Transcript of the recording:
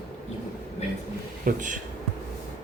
이국 내에서. 그렇지.